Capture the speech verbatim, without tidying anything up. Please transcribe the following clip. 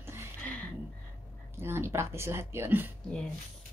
Kailangan i-practice lahat yun. Yes.